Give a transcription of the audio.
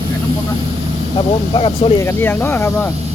ครับผมพากันโซเลกันนี่ยังเนาะครับเนาะ